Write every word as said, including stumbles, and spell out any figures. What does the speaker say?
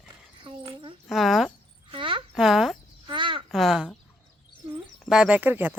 हा हा हा हा. बाय बाय कर की आता.